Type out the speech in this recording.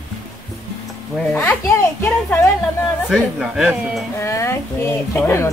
Pues, Ah, ¿quieren saber la nueva Sí, la esa. Ah, que.